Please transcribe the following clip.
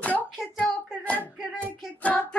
চোখে চোখ রেখে রেখে কথা।